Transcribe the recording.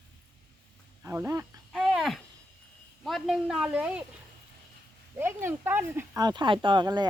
เอาละ เออหมดหนึ่งหนอเหลืออีกหนึ่งต้น เอาถ่ายต่อกันเลย